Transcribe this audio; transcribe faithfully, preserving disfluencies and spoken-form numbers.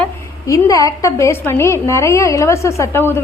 இந்த ஆக்டை பேஸ் பண்ணி நிறைய இலவச சட்ட உதவி.